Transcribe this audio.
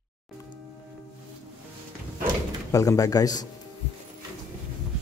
Welcome back guys.